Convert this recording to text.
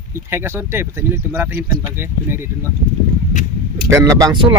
ithek asonte pusi nelitum rat ahin pen abangke choningri dunlo. Pen labangso.